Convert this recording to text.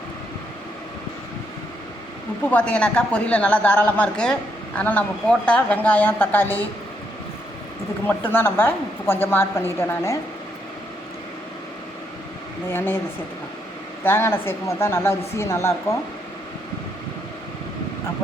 உப்பு பார்த்தீங்கன்னாக்கா பொரியல் நல்லா தாராளமாக இருக்குது. ஆனால் நம்ம போட்ட வெங்காயம் தக்காளி இதுக்கு மட்டும்தான் நம்ம உப்பு கொஞ்சமாக ஆட் பண்ணிக்கிட்டேன் நான். இந்த எண்ணெயை இதில் சேர்த்துக்கலாம். தேங்காய் எண்ணெய் சேர்க்கும் போது தான் நல்லா ருசியும் நல்லாயிருக்கும். அப்போ.